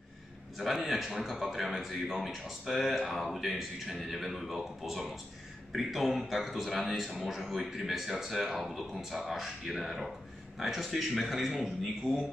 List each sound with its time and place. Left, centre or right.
0.6 s a man's voice: centre
12.1 s speech: centre